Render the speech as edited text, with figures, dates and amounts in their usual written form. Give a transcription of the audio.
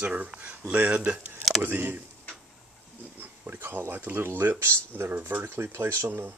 That are lead with the, what do you call it, like the little lips that are vertically placed on the.